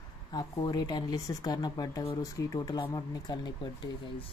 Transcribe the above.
आपको rate analysis करना पड़ता है और उसकी टोटल अमाउंट निकालनी पड़ती है गाइस।